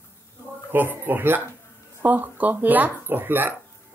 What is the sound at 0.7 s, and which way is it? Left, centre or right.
Speech, right.